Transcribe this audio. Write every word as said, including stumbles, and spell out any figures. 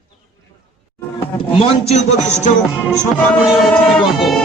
মঞ্চে উপবিষ্ট সম্মাননীয় অতিথিবর্গ।